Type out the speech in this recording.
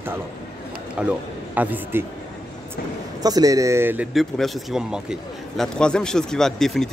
Talent. Alors, à visiter. Ça, c'est les deux premières choses qui vont me manquer. La troisième chose qui va définitivement